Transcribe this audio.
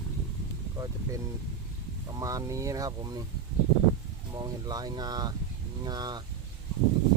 ก็จะเป็น ประมาณนี้นะครับผมนี่ มองเห็นลายงา งา